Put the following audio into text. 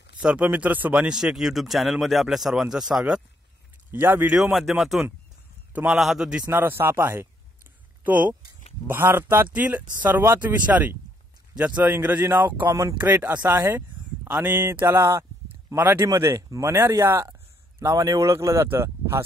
सर्पमित्र Subhani Shaikh YouTube चॅनलमध्ये आपल्या सर्वांचं स्वागत. या व्हिडिओ माध्यमातून तुम्हाला हा जो दिसणारा साप आहे तो भारतातील सर्वात विषारी, ज्याचं इंग्रजी नाव कॉमन क्रेट असं आहे आणि त्याला मराठीमध्ये मण्यार या नावाने ओळखलं जातं, हा.